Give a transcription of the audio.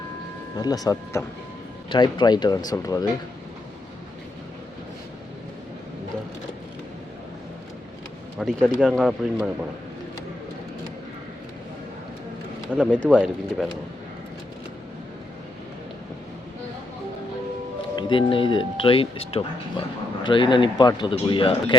நல்ல சத்தம். டைப்ரைட்டர்னு சொல்கிறது. இந்த அடிக்கடிக்க அங்கே பிரிண்ட் பண்ண போகிறோம். நல்ல மெதுவாக இருக்கு. இங்கே பாருங்க. இது என்ன? இது ட்ரெயின் ஸ்டாப், ட்ரெயினை நிப்பாட்டுறதுக்குரிய.